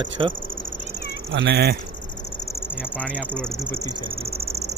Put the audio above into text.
છે અને અહીંયા પાણી આપણું અડધું પતી છે હજુ.